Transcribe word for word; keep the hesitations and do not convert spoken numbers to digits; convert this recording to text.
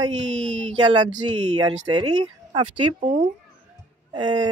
Οι γυαλατζοί αριστεροί, αυτοί που ε,